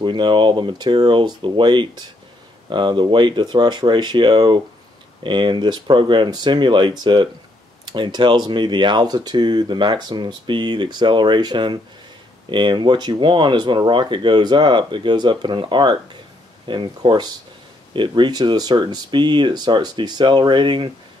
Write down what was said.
We know all the materials, the weight to thrust ratio, and this program simulates it and tells me the altitude, the maximum speed, acceleration. And what you want is when a rocket goes up, it goes up in an arc. And of course, it reaches a certain speed, it starts decelerating.